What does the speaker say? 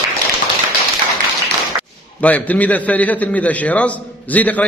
طيب التلميذة الثالثة تلميذة شيراز، زيد اقرأ.